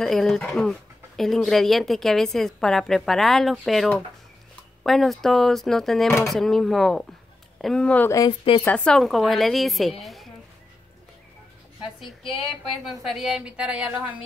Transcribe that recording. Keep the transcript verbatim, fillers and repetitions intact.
El, el ingrediente que a veces para prepararlos, pero bueno, todos no tenemos el mismo, el mismo este sazón, como se le dice. Así que pues me gustaría invitar allá a los amigos.